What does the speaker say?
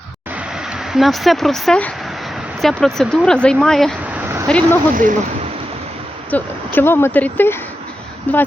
На все про все ця процедура займає рівно годину. То кілометр йти, 20.